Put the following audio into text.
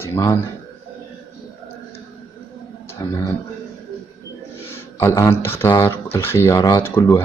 تمام. الآن تختار الخيارات كلها.